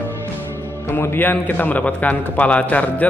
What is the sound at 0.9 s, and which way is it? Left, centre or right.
A man's voice, left.